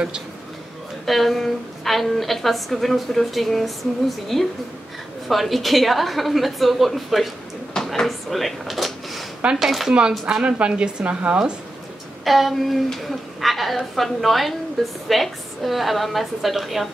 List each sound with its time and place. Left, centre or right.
1.0 s a woman's voice: centre
7.7 s drawer open or close: centre
9.6 s a woman's voice: centre
9.9 s a woman's voice: centre
12.3 s a woman's voice: centre